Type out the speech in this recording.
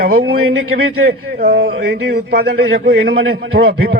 હવે હું એને કેવી રીતે એની ઉત્પાદન લઈ શકું, એનો મને થોડો અભિપ્રાય.